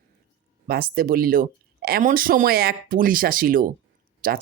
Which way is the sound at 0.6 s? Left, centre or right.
Right.